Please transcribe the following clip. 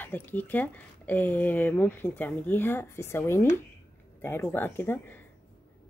أحلى كيكة ممكن تعمليها في ثواني. تعالوا بقى كده.